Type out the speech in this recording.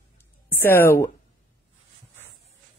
So.